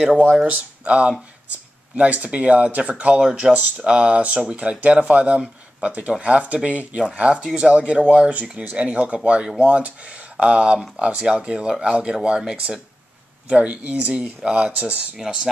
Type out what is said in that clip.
Wires. It's nice to be a different color just so we can identify them, but they don't have to be. You don't have to use alligator wires. You can use any hookup wire you want. Obviously, alligator wire makes it very easy to snap.